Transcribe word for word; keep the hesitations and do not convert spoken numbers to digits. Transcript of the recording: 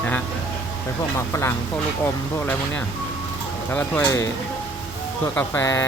นะฮะเป็นพวกหมากฝรั่งพวกลูกอมพวกอะไรพวกเนี้ย แล้วก็ถ้วย ถ้วยกาแฟ